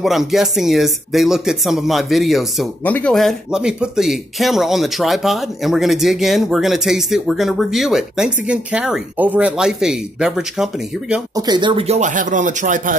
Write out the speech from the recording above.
What I'm guessing is they looked at some of my videos. So let me go ahead, let me put the camera on the tripod and we're gonna dig in, we're gonna taste it, we're gonna review it. Thanks again, Carrie, over at LifeAid Beverage Company. Here we go. Okay, there we go. I have it on the tripod.